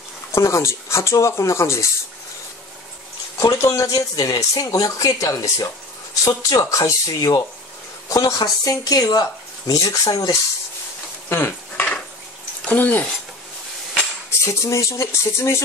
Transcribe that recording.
こんな感じ。波長はこんな感じです。これと同じやつでね、1500K ってあるんですよ。そっちは海水用。この 8000K は水草用です。うん。このね、説明書。